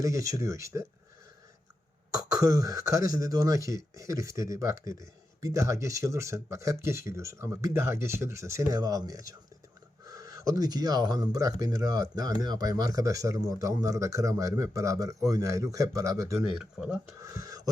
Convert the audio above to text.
Ele geçiriyor işte. Karısı dedi ona ki herif dedi bak dedi bir daha geç gelirsen bak hep geç geliyorsun ama bir daha geç gelirsen seni eve almayacağım dedi ona. O dedi ki ya hanım bırak beni rahat ne yapayım arkadaşlarım orada onları da kıramayırım hep beraber oynayırız hep beraber döneyrik falan. O